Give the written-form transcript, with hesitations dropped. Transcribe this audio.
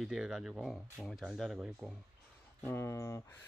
되어 가지고 잘 자라고 있고.